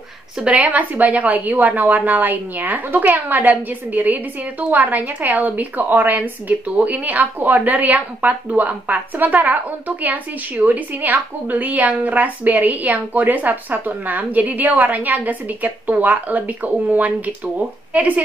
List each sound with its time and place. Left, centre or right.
0.4 s a woman's voice: right